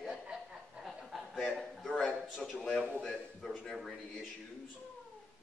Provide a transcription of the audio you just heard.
That they're at such a level that there's never any issues.